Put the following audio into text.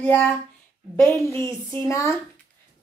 Bellissima.